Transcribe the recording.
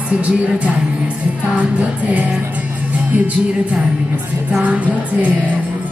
Io giro i termini aspettando te, io giro i termini aspettando te.